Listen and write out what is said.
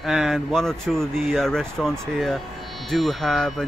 And one or two of the restaurants here do have a